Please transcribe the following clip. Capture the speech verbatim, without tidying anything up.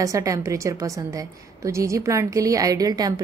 ऐसा टेम्परेचर पसंद है। तो जीजी प्लांट के लिए आइडियल टेम्परेचर।